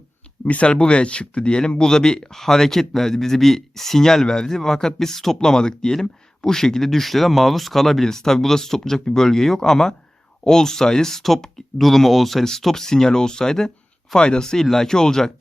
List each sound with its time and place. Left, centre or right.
0.4 s speech: left; by 8.0 s centre
8.0 s speech: centre
11.5 s speech: centre
12.7 s speech: centre